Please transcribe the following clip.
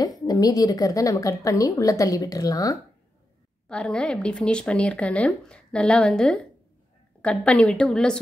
இந்த மீதி இருக்கிறத நம்ம கட் பண்ணி உள்ளே தள்ளி விட்டுடலாம். பாருங்கள் எப்படி ஃபினிஷ் பண்ணியிருக்கேன்னு. நல்லா வந்து கட் பண்ணி விட்டு உள்ளே.